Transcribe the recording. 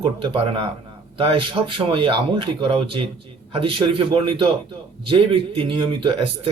করতে পারে না। তাই সব সময় এই আমলটি করা উচিত। হাদিস শরীফে বর্ণিত, যে ব্যক্তি নিয়মিত।